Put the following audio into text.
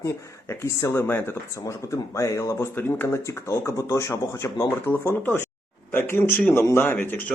Якісь елементи, тобто це може бути мейл, або сторінка на TikTok, або тощо, або хоча б номер телефону тощо. Таким чином, навіть якщо